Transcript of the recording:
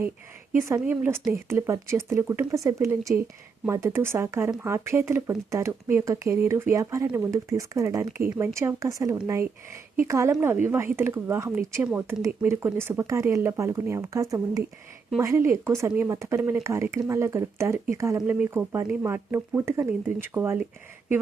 ఈ సమయంలో స్నేహితులు, పరిచయస్తులు, కుటుంబ సభ్యుల నుంచి మద్దతు, సహకారం, ఆప్యాయతలు పొందుతారు. మీ యొక్క కెరీరు, వ్యాపారాన్ని ముందుకు తీసుకువెళ్ళడానికి మంచి అవకాశాలు ఉన్నాయి. ఈ కాలంలో అవివాహితులకు వివాహం నిశ్చయం అవుతుంది. మీరు కొన్ని శుభకార్యాల్లో పాల్గొనే అవకాశం ఉంది. మహిళలు ఎక్కువ సమయం మతపరమైన కార్యక్రమాల్లో గడుపుతారు. ఈ కాలంలో మీ కోపాన్ని, మాటను పూర్తిగా నియంత్రించుకోవాలి.